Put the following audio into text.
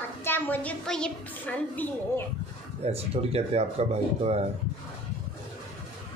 अच्छा, मुझे तो ये पसंद ही नहीं है। ऐसे थोड़ी कहते हैं, आपका भाई तो है।